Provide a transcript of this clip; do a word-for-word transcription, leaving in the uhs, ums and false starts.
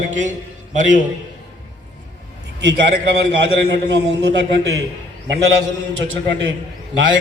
మరియు ఈ కార్యక్రమానికి హాజరైనటువంటి మా ముందున్నటువంటి మండలాల నుంచి వచ్చినటువంటి నాయకు.